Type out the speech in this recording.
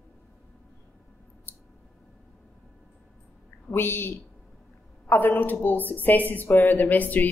Other notable successes were the restoration